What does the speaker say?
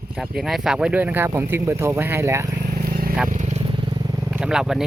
ครับยังไงฝากไว้ด้วยนะครับ ผมทิ้งเบอร์โทรไว้ให้แล้ว ครับ สำหรับวันนี้